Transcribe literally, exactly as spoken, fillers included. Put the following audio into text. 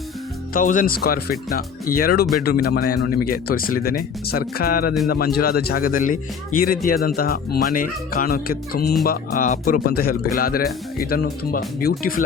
Thousand square ಫೀಟ್ನ ಎರಡು ಬೆಡ್ರೂಮಿನ ಮನೆಯನ್ನು ನಿಮಗೆ ತೋರಿಸಲಿದ್ದೇನೆ. ಸರ್ಕಾರದಿಂದ ಮಂಜೂರಾದ ಜಾಗದಲ್ಲಿ ಈ ರೀತಿಯಾದಂತಹ ಮನೆ ಕಾಣೋಕ್ಕೆ ತುಂಬ ಆ, ಅಪರೂಪ ಅಂತ ಹೇಳಬೇಕು. ಆದರೆ ಇದನ್ನು ತುಂಬ ಬ್ಯೂಟಿಫುಲ್.